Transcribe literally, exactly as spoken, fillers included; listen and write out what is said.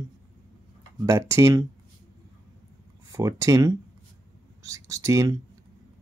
thirteen, fourteen, sixteen.